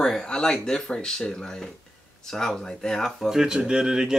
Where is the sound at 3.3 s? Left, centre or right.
Centre.